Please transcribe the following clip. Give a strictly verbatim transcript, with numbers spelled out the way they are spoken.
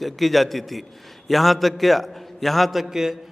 की जाती थी। यहाँ तक कि यहाँ तक कि।